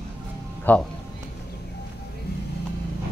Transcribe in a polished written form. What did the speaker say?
खाओ।